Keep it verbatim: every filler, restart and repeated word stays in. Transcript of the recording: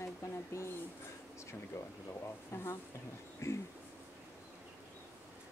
It's gonna be. He's trying to go under the wall. Uh huh.